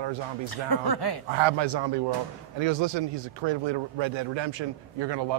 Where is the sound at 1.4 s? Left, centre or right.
Right.